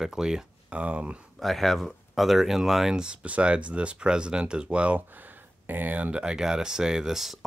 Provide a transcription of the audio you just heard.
I have other inlines besides this President as well, and I gotta say this